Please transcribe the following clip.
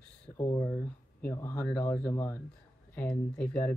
Or, $100 a month, and they've got to